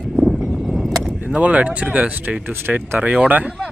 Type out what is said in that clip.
இந்த பால் அடிச்சிருக்காரு straight to straight தரையோட.